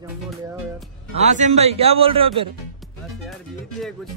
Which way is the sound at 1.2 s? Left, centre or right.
Right.